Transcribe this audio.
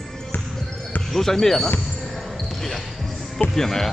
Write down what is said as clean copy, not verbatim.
老細咩人啊？福建人。福建人嚟啊！